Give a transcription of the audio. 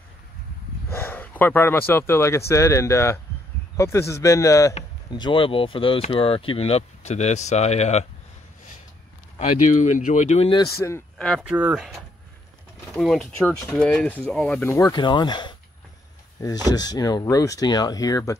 Quite proud of myself though, like I said, and hope this has been enjoyable for those who are keeping up to this. I do enjoy doing this, and after we went to church today, this is all I've been working on, is just, you know, roasting out here. But